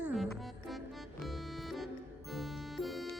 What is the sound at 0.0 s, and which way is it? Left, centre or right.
Music, centre.